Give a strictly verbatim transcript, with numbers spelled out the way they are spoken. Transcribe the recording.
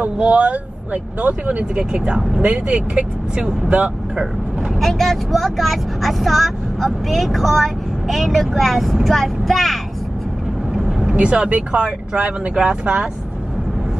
Laws, like those people need to get kicked out. They need to get kicked to the curb. And guess what, guys? I saw a big car in the grass drive fast. You saw a big car drive on the grass fast?